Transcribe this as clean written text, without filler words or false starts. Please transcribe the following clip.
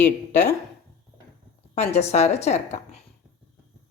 ഇട്ട് പഞ്ചസാര ചേർക്കാം.